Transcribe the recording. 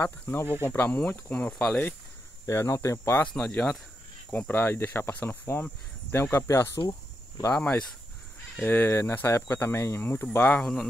Não vou comprar muito, como eu falei. Não tenho pasto, não adianta comprar e deixar passando fome. Tem o capiaçu lá, mas nessa época também muito barro,